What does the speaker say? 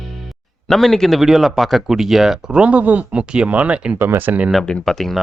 நம்ம இன்னைக்கு இந்த வீடியோவில் பார்க்கக்கூடிய ரொம்பவும் முக்கியமான இன்ஃபர்மேஷன் என்ன அப்படின்னு பார்த்தீங்கன்னா,